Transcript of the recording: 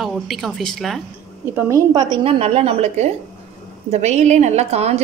ஒட்டிக்கும் ஃபிஷ்ஷில். இப்போ மீன் பார்த்திங்கன்னா நல்லா நம்மளுக்கு இந்த வெயிலே நல்லா காஞ்சி.